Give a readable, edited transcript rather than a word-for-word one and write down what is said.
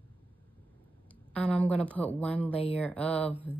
And I'm gonna put one layer of